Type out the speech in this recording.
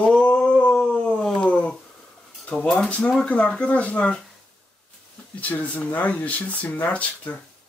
Oo! Tabağın içine bakın arkadaşlar. İçerisinden yeşil simler çıktı.